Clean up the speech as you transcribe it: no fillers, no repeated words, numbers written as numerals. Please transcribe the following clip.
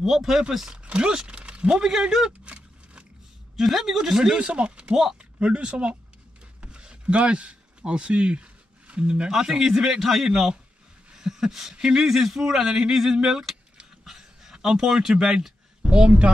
What purpose? Just, what are we going to do? Just let me go to sleep. We'll do some. What? We'll do some. Guys, I'll see you in the next shot. I think he's a bit tired now. He needs his food and then he needs his milk. I'm pouring to bed. Home time.